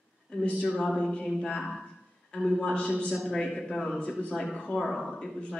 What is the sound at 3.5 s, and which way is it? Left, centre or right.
Speech, centre.